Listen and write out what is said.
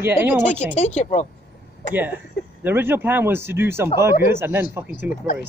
Yeah, anyone watching? Take it, bro. Yeah. The original plan was to do some burgers and then fucking two McFlurries.